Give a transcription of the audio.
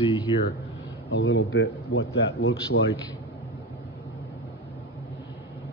See here a little bit what that looks like.